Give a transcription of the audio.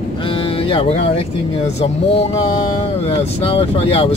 Ja, we gaan richting Zamora. Snelweg van, ja, we